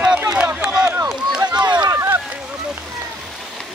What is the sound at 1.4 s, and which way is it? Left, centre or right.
Run, right.